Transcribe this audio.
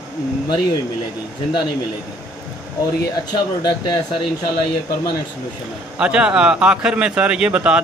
मरी हुई मिलेगी, ज़िंदा नहीं मिलेगी। और ये अच्छा प्रोडक्ट है सर, इंशाल्लाह ये परमानेंट सोल्यूशन है। अच्छा, आखिर में सर ये बता।